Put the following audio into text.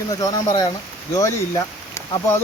ചോനാമ്പാറയാണ്, ജോലിയില്ല. അപ്പോൾ അത്.